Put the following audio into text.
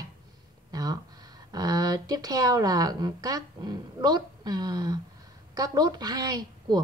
Đó. Tiếp theo là các đốt hai của.